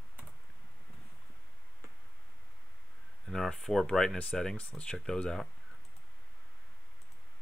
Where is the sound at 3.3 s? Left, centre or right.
Centre.